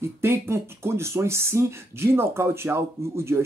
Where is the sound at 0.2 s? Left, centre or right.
Right.